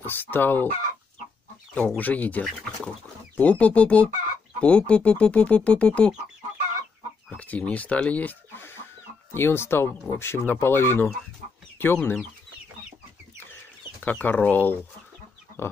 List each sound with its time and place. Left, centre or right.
0.0 s speech: left
1.7 s speech: centre
7.2 s speech: left
14.0 s speech: left